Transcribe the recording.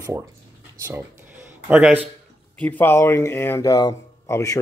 So, all right, guys, keep following, and I'll be sure.